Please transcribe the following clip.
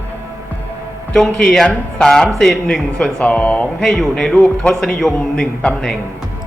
จงเขียน3เศษ1ส่วน2ให้อยู่ในรูปทศนิยม 1 ตำแหน่ง